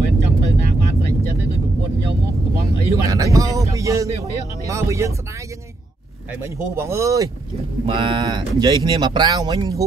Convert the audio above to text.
មិនចង់ទៅណាបានស្រេចចិត្តទេដូចប្រពន្ធខ្ញុំកំងអី អាហ្នឹងមកពីយើងស្ដាយយើងឯងហើយមិញហួសបងអើយមកនិយាយគ្នាមកប្រាវមិញហួ។